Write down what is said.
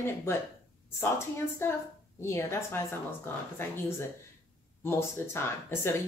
But sauteing stuff, yeah, that's why it's almost gone, because I use it most of the time instead of